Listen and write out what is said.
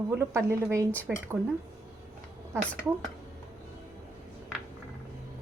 నువ్వులు పల్లీలు వేయించి పెట్టుకున్న పసుపు.